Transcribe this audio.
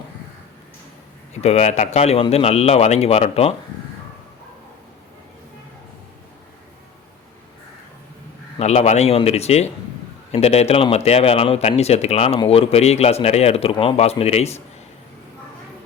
இப்போ தக்காளி வந்து நல்லா வதங்கி வரட்டும். நல்லா வதங்கி வந்துடுச்சு. இந்த டயத்தில் நம்ம தேவையான அளவு தண்ணி சேர்த்துக்கலாம். நம்ம ஒரு பெரிய கிளாஸ் நிறையா எடுத்துருக்கோம் பாஸ்மதி ரைஸ்.